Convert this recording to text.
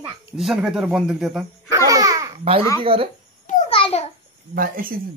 जिसन, खोइ तेरो बन्दुक दियो त। भाइले के गरे? भाइ एकछिन।